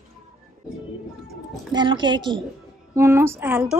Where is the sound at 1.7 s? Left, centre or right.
Centre.